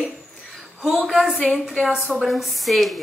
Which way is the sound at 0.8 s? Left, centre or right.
Centre.